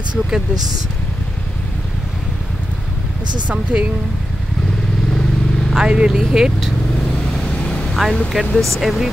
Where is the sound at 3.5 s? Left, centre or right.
Right.